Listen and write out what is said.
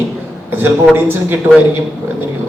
അത് ചിലപ്പോൾ ഓഡിയൻസിന് കിട്ടുമായിരിക്കും എന്നെനിക്ക് തോന്നുന്നു.